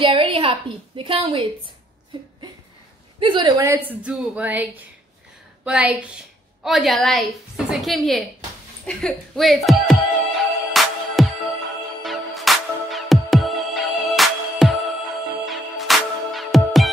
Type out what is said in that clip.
They're already happy. They can't wait. This is what they wanted to do, but like all their life since they came here. Wait.